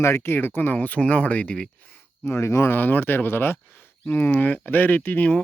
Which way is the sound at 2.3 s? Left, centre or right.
Left.